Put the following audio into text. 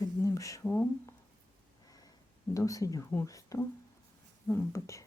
Одним швом досить густо, ну, мабуть,